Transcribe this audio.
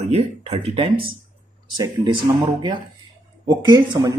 ये 30 times second ratio number हो गया। ओके, समझ।